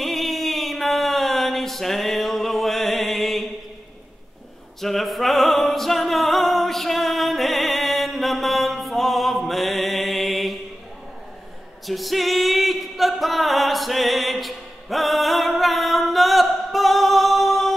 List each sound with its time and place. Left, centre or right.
0.0 s a sound: centre
4.7 s music: centre
11.8 s singing: centre